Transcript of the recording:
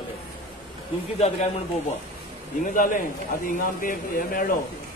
तुमची जाता काय म्हण पळोवपाक. हिंगा जालें, आतां हिंगा आमकां एक हें मेळ्ळो.